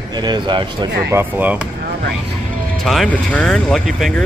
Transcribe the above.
It is actually for buffalo. All right. Time to turn Lucky Fingers.